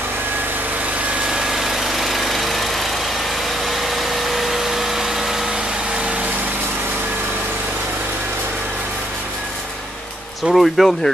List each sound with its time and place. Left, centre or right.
1.3 s vehicle: centre
10.4 s speech: centre